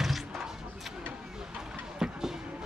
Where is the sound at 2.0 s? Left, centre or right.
Centre.